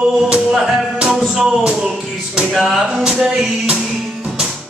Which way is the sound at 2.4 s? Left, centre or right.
Centre.